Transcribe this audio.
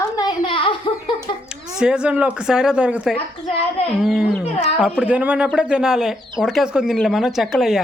సీజన్లో ఒక్కసారే దొరుకుతాయి. అప్పుడు తినమన్నప్పుడే తినాలి, ఉడకేసుకొని తినలే మనం చెక్కలయ్యా.